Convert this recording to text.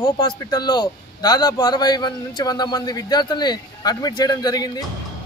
Hope హాస్పిటల్లో దాదాపు 60 నుంచి 100 మంది విద్యార్థుల్ని అడ్మిట్ చేయడం జరిగింది.